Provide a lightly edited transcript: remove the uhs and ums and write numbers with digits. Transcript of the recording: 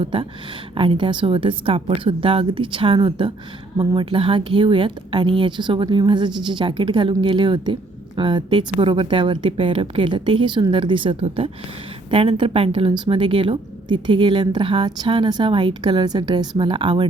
होता आणि त्यासोबतच कापडसुद्धा अगदी छान होतं. मग म्हटलं हा घेऊयात आणि याच्यासोबत मी माझं जे जे जॅकेट घालून गेले होते तेच बरोबर त्यावरती पेअरअप केलं, तेही सुंदर दिसत होतं. त्यानंतर पॅन्टलून्समध्ये गेलो. तिथे गेल्यानंतर हा छान असा व्हाईट कलरचा ड्रेस मला आवडला.